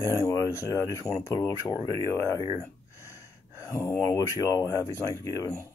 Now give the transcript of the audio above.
Anyways, yeah, I just want to put a little short video out here. I want to wish you all a happy Thanksgiving.